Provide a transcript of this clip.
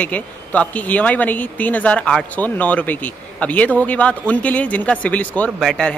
के, तो आपकी EMI बनेगी 3,809 रुपये की। अब ये तो होगी बात उनके लिए जिनका civil score better है।